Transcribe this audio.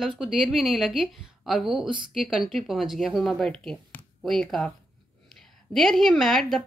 उसको देर भी नहीं लगी और वो उसके कंट्री पहुंच गया हुमा बर्ड के, वो एक calf. There he met the